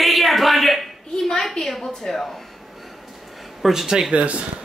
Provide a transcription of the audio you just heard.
He can't plunge it. He might be able to. Bridgette, take this.